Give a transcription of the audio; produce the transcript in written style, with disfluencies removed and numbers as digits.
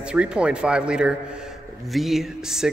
3.5 liter V6